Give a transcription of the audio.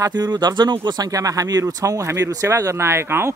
साथीहरू दर्जनौंको सङ्ख्यामा हामीहरू छौँ, हामीहरू सेवा गर्न आएका हौँ।